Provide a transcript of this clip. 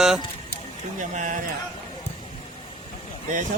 เพิ่งจะมาเนี่ย เดชะ